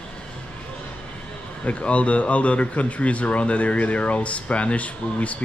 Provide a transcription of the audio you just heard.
Like all the other countries around that area, they are all Spanish, but we speak